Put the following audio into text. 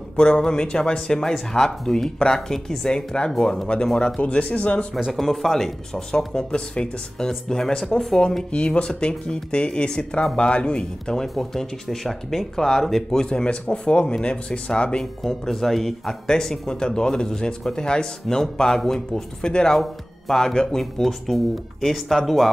Provavelmente já vai ser mais rápido aí para quem quiser entrar agora. Não vai demorar todos esses anos, mas é como eu falei, pessoal, só compras feitas antes do Remessa Conforme e você tem que ter esse trabalho aí. Então é importante a gente deixar aqui bem claro, depois do Remessa Conforme, né? Vocês sabem, compras aí até 50 dólares, 250 reais, não paga o imposto federal, paga o imposto estadual.